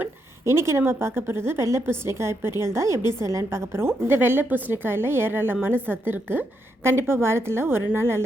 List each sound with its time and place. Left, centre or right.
0.4 s a woman's voice: right